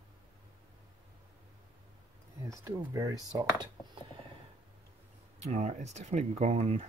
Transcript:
Yeah, it's still very soft. Alright, it's definitely gone